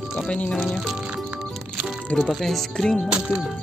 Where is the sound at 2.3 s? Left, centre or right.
Centre.